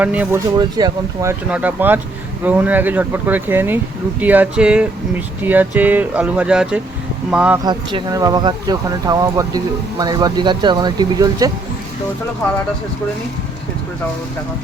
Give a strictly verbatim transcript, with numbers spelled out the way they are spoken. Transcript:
নিয়ে বসে পড়েছি। এখন সময় হচ্ছে নটা পাঁচ। গ্রহণের আগে ঝটপট করে খেয়ে নিই। রুটি আছে, মিষ্টি আছে, আলু ভাজা আছে। মা খাচ্ছে এখানে, বাবা খাচ্ছে ওখানে, ঠাকুমা বড়দি মানে বড়দি খাচ্ছে, ওখানে টিভি চলছে। তো চলো খাওয়া দাওয়াটা শেষ করে নিই, শেষ করে তারপর দেখা।